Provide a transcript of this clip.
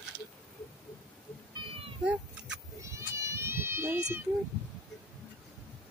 Yeah, there is a bird.